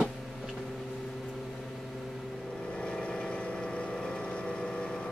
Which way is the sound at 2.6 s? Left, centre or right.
Centre.